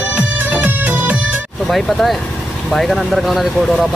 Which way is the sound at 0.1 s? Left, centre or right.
Right.